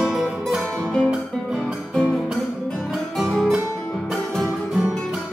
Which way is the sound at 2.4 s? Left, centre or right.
Centre.